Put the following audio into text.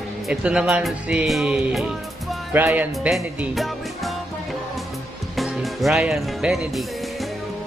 Ito naman si Brian Benedict. Si Brian Benedict.